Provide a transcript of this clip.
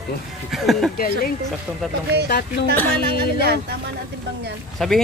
Ang galing. Saktong 3 kilo. 3 Tama na ang ano kilo. niyan. Tama na ang timbang niyan. Sabihin.